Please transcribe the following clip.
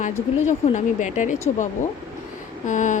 মাছগুলো যখন আমি ব্যাটারে চোবাবো।